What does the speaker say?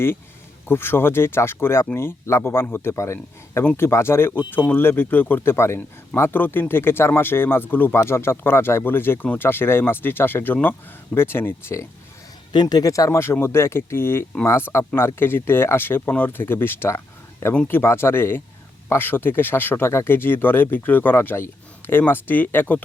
খুব সহজেই চাষ করে আপনি লাভবান হতে পারেন এবং কি বাজারে উচ্চ মূল্যে বিক্রয় করতে পারেন। মাত্র 3 থেকে 4 মাসে এই মাছগুলো বাজারজাত করা যায় বলে যে কোনো চাষিরা এই মাছটি চাষের জন্য বেছে নিচ্ছে। 3 থেকে 4 মাসের মধ্যে এক একটি মাছ আপনার কেজিতে আসে 15 থেকে 20টা এবং কি বাজারে 500 থেকে 700 টাকা কেজি দরে বিক্রয় করা যায়। এই মাছটি একত্র।